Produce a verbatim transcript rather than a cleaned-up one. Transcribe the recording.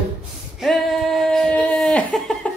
Hey!